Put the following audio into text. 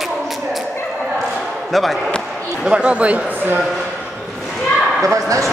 Давай. Давай. Пробуй. Давай, знаешь,